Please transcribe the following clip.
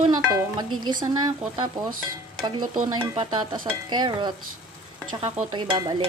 Na to, magigisa na ako, tapos pagluto na yung patatas at carrots, tsaka ko to ibabalik.